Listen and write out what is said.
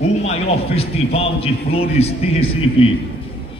O maior festival de flores de Recife.